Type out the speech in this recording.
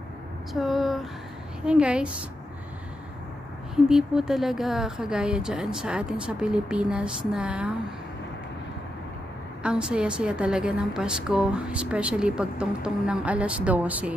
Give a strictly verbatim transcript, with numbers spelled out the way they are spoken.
So, yan guys. Hindi po talaga kagaya dyan sa atin sa Pilipinas na ang saya-saya talaga ng Pasko, especially pagtungtong ng alas dose.